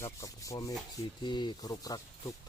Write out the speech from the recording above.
ครับกับพ่อแม่พีที่เคารพรักทุก